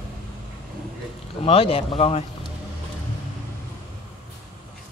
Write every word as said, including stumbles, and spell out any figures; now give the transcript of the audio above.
Mới đẹp bà con ơi.